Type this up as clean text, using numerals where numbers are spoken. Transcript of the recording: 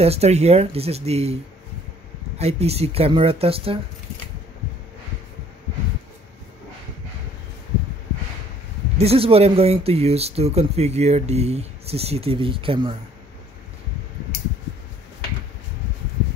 Tester here. This is the IPC camera tester. This is what I'm going to use to configure the CCTV camera.